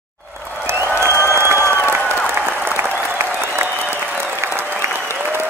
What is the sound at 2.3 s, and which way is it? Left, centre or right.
Applause, right.